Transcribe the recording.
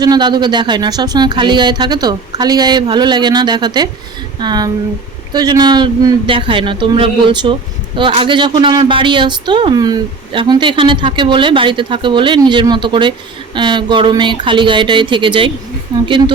জন্য দাদুকে দেখায় না, সবসময় খালি গায়ে থাকে তো, খালি গায়ে ভালো লাগে না দেখাতে, তো ওই জন্য দেখায় না। তোমরা বলছো তো আগে যখন আমার বাড়ি আসতো, এখন তো এখানে থাকে বলে, বাড়িতে থাকে বলে নিজের মতো করে গরমে খালি গায়েটাই থেকে যায়, কিন্তু।